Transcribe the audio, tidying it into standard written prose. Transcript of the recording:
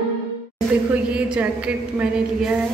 देखो ये जैकेट मैंने लिया है।